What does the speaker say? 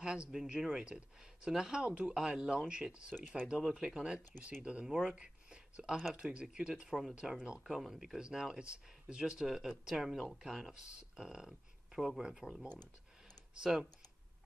Has been generated. So now how do I launch it? So if I double click on it, you see it doesn't work. So I have to execute it from the terminal command, because now it's just a terminal kind of program for the moment. So